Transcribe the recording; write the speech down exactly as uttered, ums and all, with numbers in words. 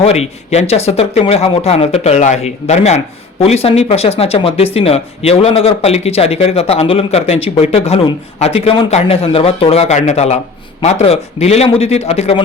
हवारी यांच्या सतर्कतेमुळे हा मोठा अनर्थ टळला आहे. दरम्यान पोलिसांनी प्रशासनाच्या मध्यस्थीनं येवला नगरपालिकेचे अधिकारी तथा आंदोलनकर्त्यांची बैठक घालून अतिक्रमण काढण्यासंदर्भात तोडगा काढण्यात आला. मात्र दिलेल्या मुदतीत अतिक्रमण.